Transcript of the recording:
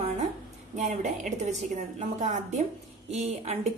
ആണ് ഞാനിവിടെ എടുത്തു വെച്ചിരിക്കുന്നത്. നമുക്ക് ആദ്യം ഈ അണ്ടി